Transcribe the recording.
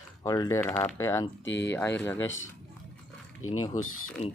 Holder HP anti air ya guys. Ini khusus.